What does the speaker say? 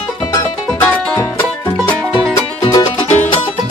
(no speech)